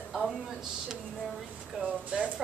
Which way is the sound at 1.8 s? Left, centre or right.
Right.